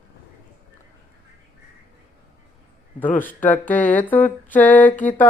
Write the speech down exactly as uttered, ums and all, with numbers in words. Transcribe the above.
ధృష్టకేతుశ్చేకితానః.